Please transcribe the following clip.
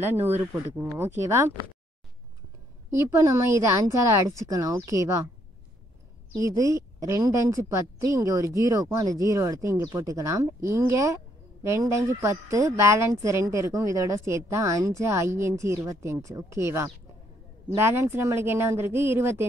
100 போட்டுக்குவோம். ஓகேவா? இப்போ நம்ம இதை 5ஆல் அடிச்சுக்கலாம். ஓகேவா? இது 2 5 10, இங்கே ஒரு ஜீரோக்கும் அந்த ஜீரோ எடுத்து இங்கே போட்டுக்கலாம். இங்கே 2 5 10, பேலன்ஸ் 2 இருக்கும். இதோட சேர்த்தா 5 5 25. ஓகேவா? பேலன்ஸ் நம்மளுக்கு என்ன வந்திருக்கு? 25.